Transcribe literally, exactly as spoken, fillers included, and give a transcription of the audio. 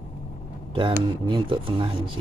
Dan ini untuk tengah ini.